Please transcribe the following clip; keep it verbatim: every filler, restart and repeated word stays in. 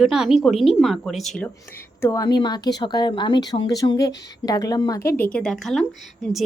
আমি করিনি, মা করেছিল। তো আমি মাকে সকাল আমি সঙ্গে সঙ্গে ডাকলাম মাকে, ডেকে দেখালাম যে।